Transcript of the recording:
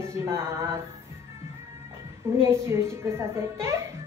します。胸収縮させて。